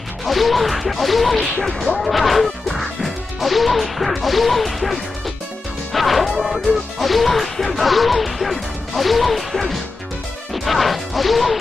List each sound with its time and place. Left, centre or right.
0.2 s music: centre
1.4 s speech: centre
2.0 s music: centre
5.9 s smash: centre
7.0 s music: centre
10.5 s smash: centre